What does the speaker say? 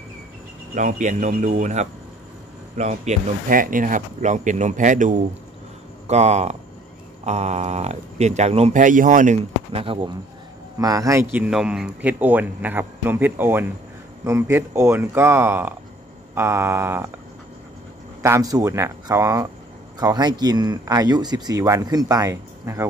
ลองเปลี่ยนนมดูนะครับ ลองเปลี่ยนนมแพะนี่นะครับ ลองเปลี่ยนนมแพะดู ก็ เปลี่ยนจากนมแพะยี่ห้อหนึ่งนะครับผม มาให้กินนมเพชรโอนนะครับ นมเพชรโอน นมเพชรโอนก็ตามสูตรนะเขาให้กินอายุ 14 วันขึ้นไปนะครับ